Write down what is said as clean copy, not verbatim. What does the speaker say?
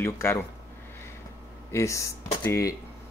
Caro.